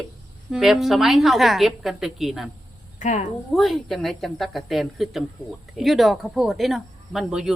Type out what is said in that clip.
แบบสมัยเฮาไปเก็บกันแต่กี้นั่น ค่ะ โอ้ย จังไหนจังตั๊กแตนคือจังโพดแท้ อยู่ดอกข้าวโพดเด้เนาะ มันบ่อยู่